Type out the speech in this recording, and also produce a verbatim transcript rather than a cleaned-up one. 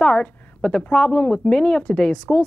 Start, but the problem with many of today's school